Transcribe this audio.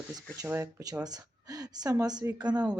Почала, як почала сама свій канал.